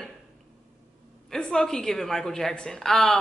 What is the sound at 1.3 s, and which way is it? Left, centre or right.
A woman's voice, centre.